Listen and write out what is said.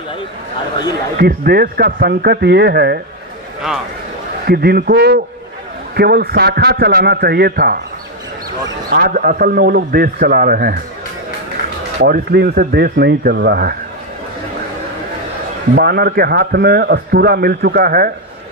कि इस देश का संकट ये है कि जिनको केवल शाखा चलाना चाहिए था, आज असल में वो लोग देश चला रहे हैं और इसलिए इनसे देश नहीं चल रहा है। बानर के हाथ में अस्तूरा मिल चुका है।